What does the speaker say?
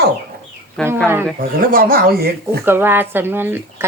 59 เด้ ข้อยก็เลยว่ามาเอาอีก กูก็ว่าซั่นแม่น